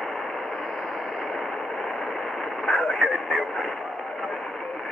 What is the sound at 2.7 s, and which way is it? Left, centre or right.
Vehicle, centre.